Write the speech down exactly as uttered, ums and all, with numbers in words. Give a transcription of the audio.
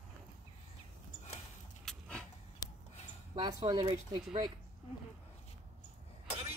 Last one, then Rachel takes a break. Mm-hmm.